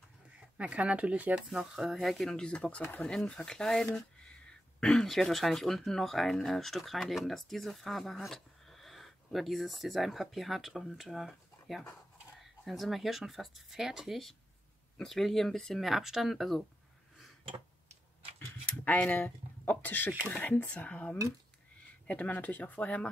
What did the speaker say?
Man kann natürlich jetzt noch hergehen und diese Box auch von innen verkleiden. Ich werde wahrscheinlich unten noch ein Stück reinlegen, das diese Farbe hat oder dieses Designpapier hat. Und ja, dann sind wir hier schon fast fertig. Ich will hier ein bisschen mehr Abstand, also eine optische Grenze haben. Hätte man natürlich auch vorher machen.